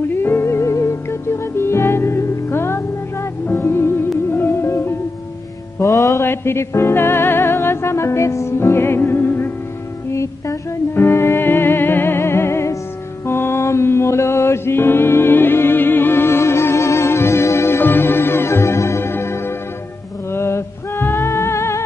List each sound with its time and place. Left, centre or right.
0.2 s music: left
5.8 s music: left
6.2 s music: left
11.0 s music: left
20.3 s music: left